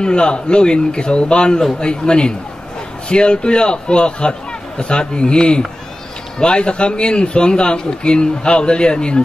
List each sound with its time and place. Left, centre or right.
0.0 s a man's voice: left